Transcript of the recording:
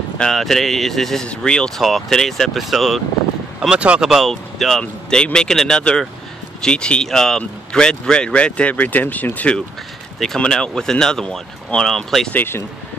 Today this is Real Talk. Today's episode, I'm gonna talk about they making another Red Dead Redemption 2. They coming out with another one on PlayStation.